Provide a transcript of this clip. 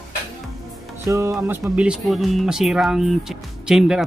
So mas mabilis po masira ang chamber.